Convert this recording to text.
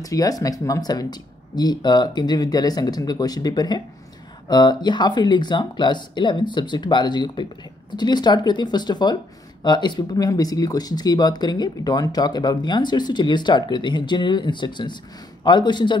3 hours, maximum 70। ये केंद्रीय विद्यालय संगठन का क्वेश्चन पेपर है। ये half yearly exam class 11 subject biology का पेपर है। तो चलिए स्टार्ट करते हैं। First of all इस पेपर में हम बेसिकली क्वेश्चंस की बात करेंगे, we don't talk about the answers. तो चलिए स्टार्ट करते हैं। General instructions, all questions are